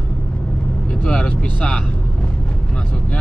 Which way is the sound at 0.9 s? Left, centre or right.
Left.